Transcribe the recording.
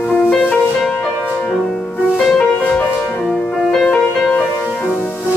(no speech)